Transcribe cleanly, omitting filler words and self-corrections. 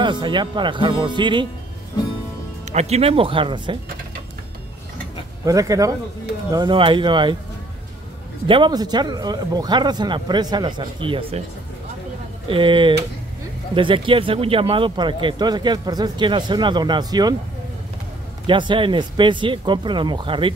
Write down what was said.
Allá para Harbor City. Aquí no hay mojarras, ¿eh? ¿Verdad que no? No, no hay, no hay. Ya vamos a echar mojarras en la presa de Las Arquillas, ¿eh? Desde aquí el segundo llamado para que todas aquellas personas que quieran hacer una donación, ya sea en especie, compren las mojarritas.